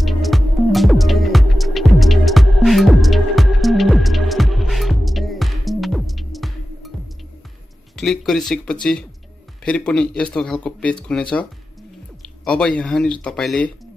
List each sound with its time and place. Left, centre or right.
0.0 s music: centre
7.9 s speech: centre
12.4 s speech: centre